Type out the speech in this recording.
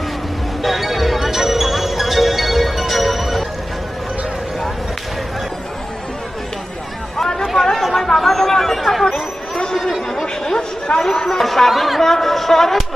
তোমার বাবা তোমার অপেক্ষা করছে। প্রতিটি জিনিসই পাবেন না।